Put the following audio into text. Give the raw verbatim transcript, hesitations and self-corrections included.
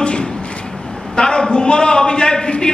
ତାର ଘୁମର ଅବିଯାଏ ଫିଟି।